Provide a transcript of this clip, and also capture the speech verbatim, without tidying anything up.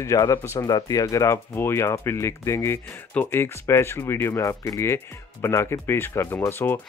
ज़्यादा पसंद आती है, अगर आप वो यहाँ पे लिख देंगे तो एक स्पेशल वीडियो मैं आपके लिए बना के पेश कर दूंगा। सो।